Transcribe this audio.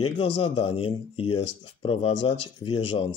Jego zadaniem jest wprowadzać wierzących.